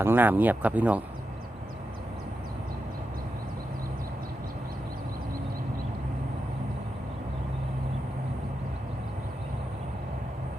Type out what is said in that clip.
งน้ำเงียบครับพี่น้อง